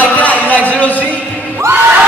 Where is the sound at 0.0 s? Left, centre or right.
Left.